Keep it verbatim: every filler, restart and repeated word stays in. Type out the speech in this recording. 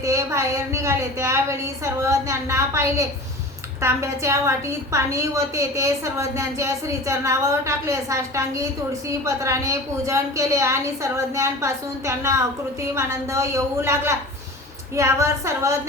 ते बाहेर निघाले. त्यावेळी सर्वज्ञांना पाहिले. तांब्याच्या वाटीत पाणी होते. ते सर्वज्ञांच्या श्रीचरणावर टाकले. साष्टांगी तुळशी पत्राने पूजन केले आणि सर्वज्ञांपासून त्यांना अकृत्रिम आनंद येऊ लागला. यावर सर्वज्ञ.